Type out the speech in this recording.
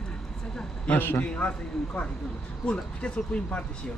Așa. El încă asta e în coaie. Bun, dar puteți să-l pui în parte și el.